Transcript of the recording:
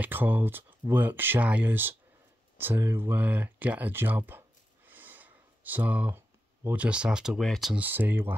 Called Workshires to get a job. So we'll just have to wait and see what